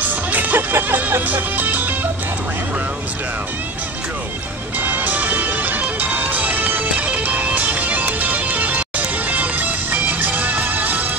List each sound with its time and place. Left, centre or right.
0.1 s music: right
4.7 s music: right
6.9 s music: right